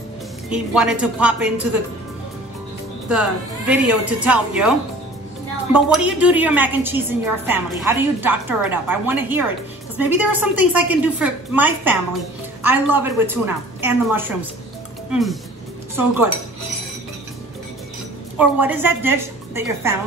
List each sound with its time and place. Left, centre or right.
0.5 s a woman's voice: centre
3.1 s a woman's voice: centre
18.4 s a woman's voice: centre